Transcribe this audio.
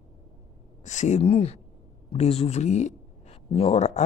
C'est nous, des ouvriers, ñoo war a.